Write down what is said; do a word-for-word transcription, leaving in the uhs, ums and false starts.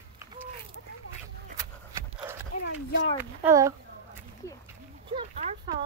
In our yard. Hello. Here. It's not our fault.